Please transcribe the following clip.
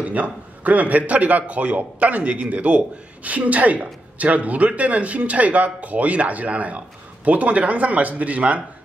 그러면 배터리가 거의 없다는 얘기인데도 힘 차이가, 제가 누를 때는 힘 차이가 거의 나질 않아요. 보통은 제가 항상 말씀드리지만